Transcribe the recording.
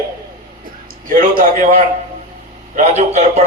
ખેડૂત આગેવાન રાજુ કરપડા.